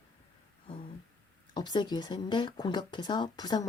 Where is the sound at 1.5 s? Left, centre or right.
Centre.